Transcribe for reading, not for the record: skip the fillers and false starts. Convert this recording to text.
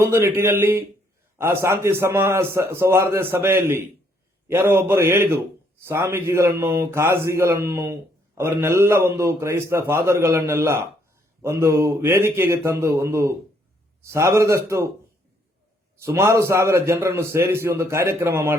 ಒಂದು ನಿಟ್ಟಿನಲ್ಲಿ ಆ ಶಾಂತಿ ಸೌಹಾರ್ದ ಸಭೆಯಲ್ಲಿ ಯಾರೋ ಒಬ್ಬರು ಹೇಳಿದರು, ಸ್ವಾಮೀಜಿಗಳನ್ನು, ಖಾಜಿಗಳನ್ನು, ಅವರನ್ನೆಲ್ಲ ಒಂದು ಕ್ರೈಸ್ತ ಫಾದರ್ಗಳನ್ನೆಲ್ಲ ಒಂದು ವೇದಿಕೆಗೆ ತಂದು ಒಂದು ಸಾವಿರದಷ್ಟು, ಸುಮಾರು 1000 ಜನರನ್ನು ಸೇರಿಸಿ ಒಂದು ಕಾರ್ಯಕ್ರಮ.